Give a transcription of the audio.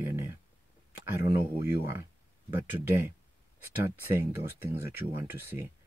I don't know who you are, but today, start saying those things that you want to see.